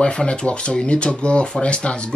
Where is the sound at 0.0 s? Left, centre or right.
Left.